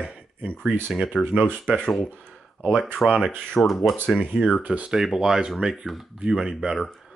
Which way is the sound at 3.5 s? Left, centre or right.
Centre.